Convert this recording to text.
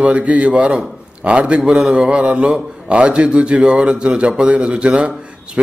వారికి ఈ వారం ఆర్థికపరమైన వ్యవహారాల్లో ఆచితూచి వ్యవహరించడం చెప్పదగిన సూచన.